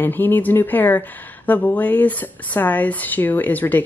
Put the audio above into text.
And he needs a new pair. The boys' size shoe is ridiculous.